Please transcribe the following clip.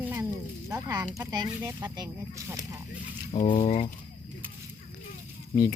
นั่นเราทานป้าแตงเด้ ป้าแตงได้สิผัดทาน โอ้ มี